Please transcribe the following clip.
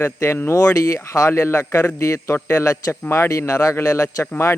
ಇರುತ್ತೆ. ನೋಡಿ, ಹಾಲೆಲ್ಲ ಕರ್ದು, ತೊಟ್ಟೆಲ್ಲ ಚೆಕ್ ಮಾಡಿ, ನರಗಳೆಲ್ಲ ಚೆಕ್ ಮಾಡಿ.